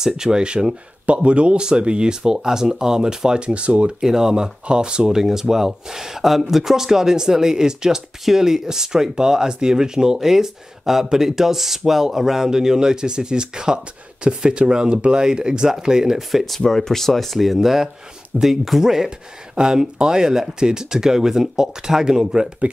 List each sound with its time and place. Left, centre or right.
0.0 s speech: centre
3.3 s speech: right
4.0 s speech: centre
16.2 s speech: centre